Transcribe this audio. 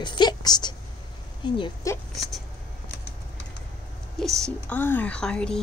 You're fixed. And you're fixed. Yes, you are, Hardy.